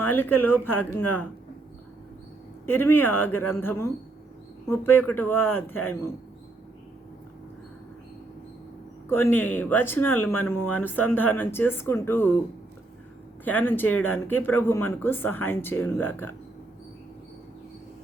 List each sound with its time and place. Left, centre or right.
0.1 s speech: centre
2.6 s speech: centre
9.0 s speech: centre
13.4 s speech: centre
13.8 s speech: left
14.1 s speech: centre